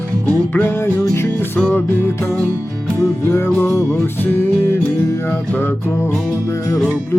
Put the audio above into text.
Купляючи собі там для лосіни, я такого не роблю.